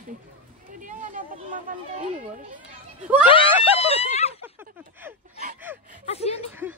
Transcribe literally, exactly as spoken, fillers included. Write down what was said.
Dia nggak dapat makan teh. Ini boleh. Kasihan nih.